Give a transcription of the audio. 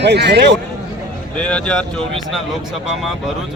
2024ના લોકસભામાં ભરૂચ.